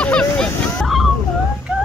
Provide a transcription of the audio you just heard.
Oh my God.